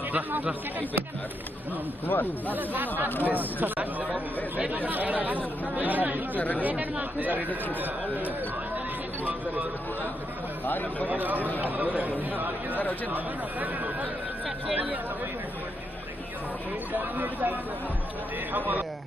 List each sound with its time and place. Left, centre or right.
2.0 s speech: left
2.5 s speech: right
4.1 s speech: right
6.3 s speech: left
6.6 s speech: right
10.6 s speech: left
11.1 s speech: right
16.9 s speech: right